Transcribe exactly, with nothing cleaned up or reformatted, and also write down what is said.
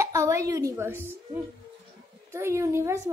Our universe. तो universe.